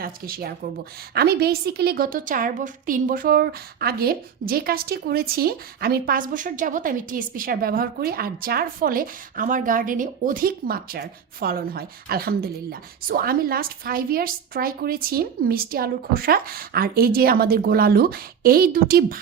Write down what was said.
আজকে শেয়ার করব। আমি বেসিক্যালি গত 4 বছর 3 বছর আগে যে কাজটি করেছি, আমি 5 বছর যাবত আমি টিএসপি সার ব্যবহার করি, আর যার ফলে আমার গার্ডেনে অধিক মাত্রার ফলন হয় আলহামদুলিল্লাহ। সো আমি last 5 years try করেছি মিষ্টি আলুর খোসা আর এই যে আমাদের গোলালু, এই দুটি।